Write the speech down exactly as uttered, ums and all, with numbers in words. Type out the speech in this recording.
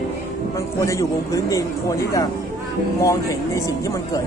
มันควรจะอยู่บนพื้นดินควรที่จะ มองเห็นในสิ่งที่มันเกิด